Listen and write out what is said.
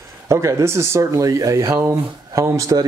Okay, this is certainly a home study.